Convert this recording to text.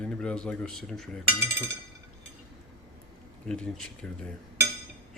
Biraz daha göstereyim şöyle yakından. Çok ilginç çekirdeği.